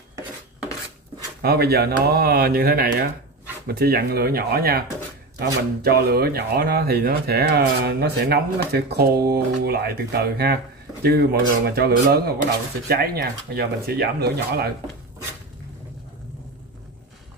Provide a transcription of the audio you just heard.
Đó, bây giờ nó như thế này á, mình sẽ vặn lửa nhỏ nha. Đó, mình cho lửa nhỏ nó thì nó sẽ nóng, nó sẽ khô lại từ từ ha. Chứ mọi người mà cho lửa lớn rồi bắt đầu nó sẽ cháy nha. Bây giờ mình sẽ giảm lửa nhỏ lại.